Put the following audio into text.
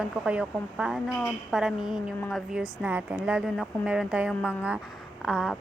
Ko kayo kung paano paramihin yung mga views natin, lalo na kung meron tayong mga